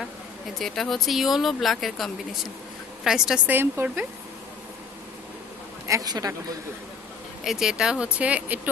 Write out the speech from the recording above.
এই যে এটা হচ্ছে ইয়েলো ব্ল্যাকের কম্বিনেশন, প্রাইসটা সেম পড়বে 100 টাকা। এই যে এটা হচ্ছে একটু।